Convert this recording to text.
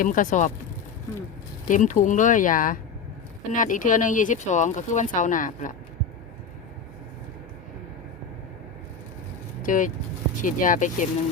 ต็มกระสอบ เต็มถุงเลยยา เพิ่นนัดอีกเทื่อหนึง22ก็คือวันเสาร์หน้าพุ่นละ เจอฉีดยาไปเข็มหนึ่ง